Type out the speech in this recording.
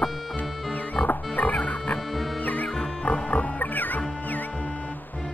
(no speech)